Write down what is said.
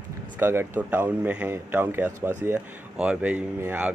इसका घर तो टाउन में है, टाउन के आसपास ही है। और भाई मैं आ